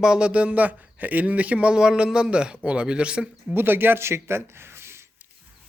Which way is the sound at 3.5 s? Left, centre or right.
Right.